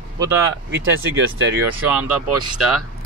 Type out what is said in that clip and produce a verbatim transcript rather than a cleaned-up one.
Bu da vitesi gösteriyor. Şu anda boşta.